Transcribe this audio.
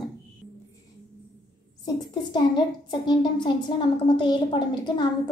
Sixth standard second term சயின்ஸில் நமக்கு மொத்தம் 7 பாடம் இருக்குது. நாம் இப்போ